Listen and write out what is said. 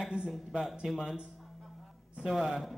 Practice in about 2 months. So,